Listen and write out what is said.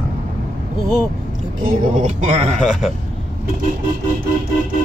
Oh, tranquilo.